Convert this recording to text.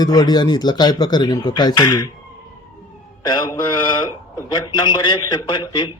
वाडी आणि इथला काय प्रकार आहे, नेमकं काय चालू आहे? गट नंबर 135.